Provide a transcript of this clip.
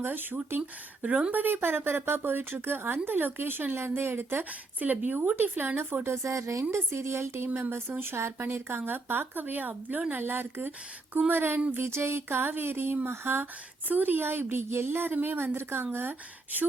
Shooting ரொம்பவே பரபரப்பாக போயிட்டுருக்கு. அந்த லொக்கேஷன்லேருந்து எடுத்த சில பியூட்டிஃபுல்லான ஃபோட்டோஸை ரெண்டு சீரியல் டீம் மெம்பர்ஸும் ஷேர் பண்ணியிருக்காங்க. பார்க்கவே அவ்வளோ நல்லா இருக்கு. குமரன், விஜய், காவேரி, மகா, சூர்யா இப்படி எல்லாருமே வந்திருக்காங்க.